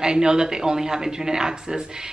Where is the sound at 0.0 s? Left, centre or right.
Right.